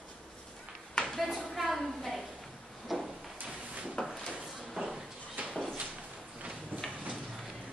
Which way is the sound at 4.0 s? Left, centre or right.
Left.